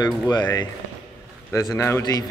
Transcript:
No way. There's an Audi